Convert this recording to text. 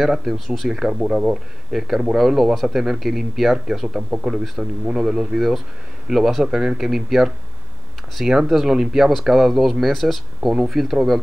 Te ensucia el carburador. El carburador lo vas a tener que limpiar, que eso tampoco lo he visto en ninguno de los videos. Lo vas a tener que limpiar. Si antes lo limpiabas cada 2 meses con un filtro de